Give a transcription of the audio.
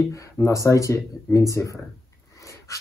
На сайте Минцифры.